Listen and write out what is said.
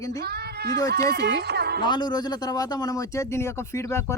ఇది వచ్చేసి 4 రోజుల తర్వాత మనం వచ్చే దీని యొక్క ఫీడ్బ్యాక్.